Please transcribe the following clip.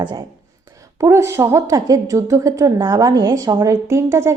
যায়। পুরো শহরটাকে যুদ্ধক্ষেত্র না বানিয়ে শহরের তিনটা জায়গায়।